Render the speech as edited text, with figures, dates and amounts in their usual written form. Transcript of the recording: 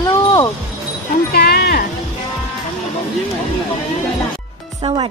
ลูก ต้นกล้า สวัส